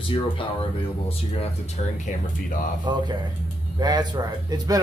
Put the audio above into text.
Zero power available, so you're gonna have to turn camera feed off. Okay, that's right. It's been